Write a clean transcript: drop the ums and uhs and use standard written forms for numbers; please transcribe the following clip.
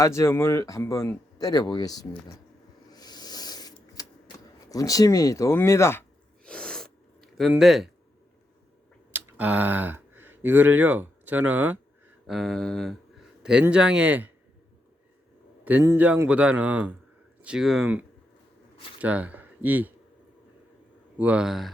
4점을 한번 때려 보겠습니다. 군침이 돕니다. 그런데 이거를요, 저는 된장보다는 지금 자, 우와.